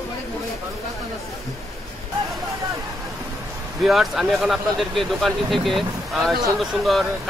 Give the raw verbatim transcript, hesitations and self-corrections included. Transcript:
Viewers, আমি এখন আপনাদেরকে দোকানটি থেকে সুন্দর সুন্দর।